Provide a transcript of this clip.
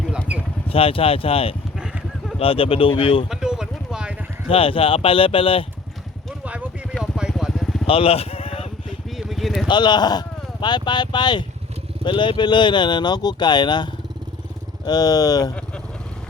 อยู่หลังสุด ใช่ใช่ใช่เราจะไปดูวิว มันดูเหมือนวุ่นวายนะ ใช่ใช่เอาไปเลยไปเลย วุ่นวายเพราะพี่ไม่ยอมไปก่อนเนี่ย เอาเลย ติดพี่เมื่อกี้เนี่ย เอาเลยไปไปไปไปเลยไปเลยนะน้องกูไก่นะ เออ